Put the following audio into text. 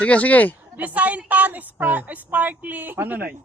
Sige, sige. Design tan, sparkling. Ano na?